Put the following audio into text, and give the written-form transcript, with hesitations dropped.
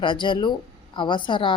ప్రజలు అవసరాలు.